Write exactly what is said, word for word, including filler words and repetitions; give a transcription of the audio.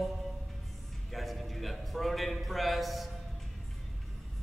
You guys can do that pronated press.